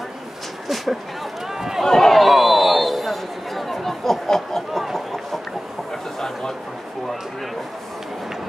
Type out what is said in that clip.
Oh. That's the same bloke from before over here.